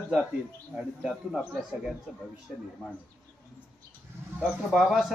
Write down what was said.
जातील आणि त्यातून आपल्या सगळ्यांचं भविष्य निर्माण होईल. डॉक्टर बाबासाहेब.